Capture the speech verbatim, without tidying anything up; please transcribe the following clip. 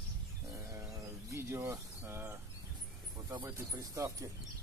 Э, видео э, вот об этой приставке.